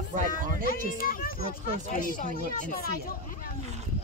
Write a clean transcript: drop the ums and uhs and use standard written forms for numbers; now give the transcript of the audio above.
Right on it, just real close where you can look and see it.